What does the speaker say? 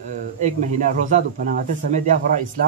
ایک مہینہ روزہ دوکپا نہ ن٘تی سمے دیا کھورانگ اسلام۔